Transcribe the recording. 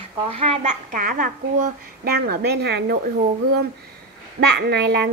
Có hai bạn cá và cua đang ở bên Hà Nội, Hồ Gươm. Bạn này là.